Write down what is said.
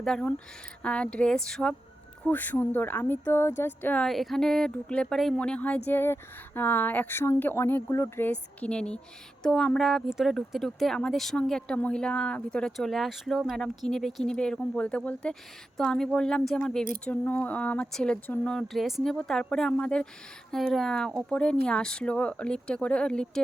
অসাধারণ ড্রেস সব খুব সুন্দর। আমি তো জাস্ট এখানে ঢুকলে পরেই মনে হয় যে একসঙ্গে অনেকগুলো ড্রেস কিনে নিই। তো আমরা ভিতরে ঢুকতে ঢুকতে আমাদের সঙ্গে একটা মহিলা ভিতরে চলে আসলো, ম্যাডাম কী নেবে কী নেবে এরকম বলতে বলতে। তো আমি বললাম যে আমার বেবির জন্য, আমার ছেলের জন্য ড্রেস নেব। তারপরে আমাদের ওপরে নিয়ে আসলো লিফটে করে, লিফটে।